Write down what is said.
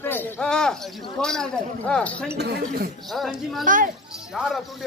போனார்கள். கஞ்சி கஞ்சி கஞ்சி. யாரா?